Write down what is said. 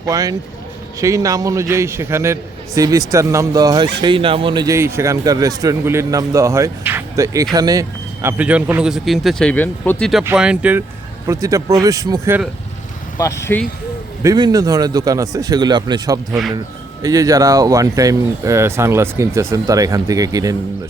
Point, সেই নাম অনুযায়ী সেখানের সি বিচটার নাম দেওয়া হয়, সেই নাম অনুযায়ী সেখানকার রেস্টুরেন্টগুলির নাম দেওয়া হয়। তো এখানে আপনি যখন কোনো কিছু কিনতে চাইবেন, প্রতিটা পয়েন্টের প্রতিটা প্রবেশ মুখের পাশেই বিভিন্ন ধরনের দোকান আছে, সেগুলো আপনি সব ধরনের, এই যে যারা one time sunglass কিনতেছেন তারা এখান থেকে কিনেন।